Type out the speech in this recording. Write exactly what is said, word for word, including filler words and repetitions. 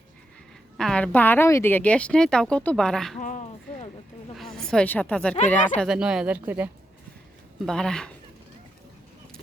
আর ভাড়া ওইদিকে গ্যাস নেই, তাও কত ভাড়া, ছয় সাত হাজার করে, আট হাজার নয় হাজার করে ভাড়া।